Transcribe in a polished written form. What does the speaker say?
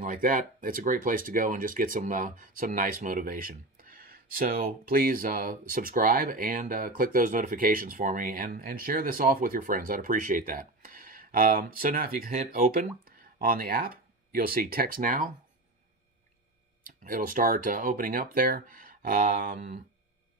Like that. It's a great place to go and just get some nice motivation. So please subscribe and click those notifications for me and share this off with your friends. I'd appreciate that. So now if you hit open on the app, you'll see text now. It'll start opening up there.